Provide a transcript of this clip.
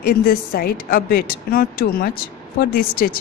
In this side a bit, not too much, for the stitching.